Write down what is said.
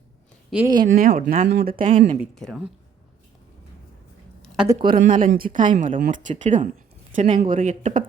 ಎಣ್ಣೆ ನಾನು ಕೂಡ ತೇಂಗಣ್ಣೆ ಬಿತ್ತಿರು. ಅದಕ್ಕೆ ஒரு ನಾಲಂಜು ಕಾಯಿ ಮೊಲ ಮುರ್ಚಿಟ್ಟಿಡೋಣ. ಚೆನ್ನಾಗಿ ஒரு 8-10.